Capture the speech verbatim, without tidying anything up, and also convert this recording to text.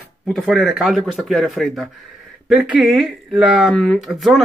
butta fuori aria calda e questa qui aria fredda? Perché la mm, zona